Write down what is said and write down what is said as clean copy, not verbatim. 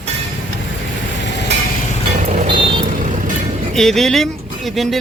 ഇതിലും ഇതിന്റെ.